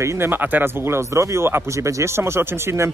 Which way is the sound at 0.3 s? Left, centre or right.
Right.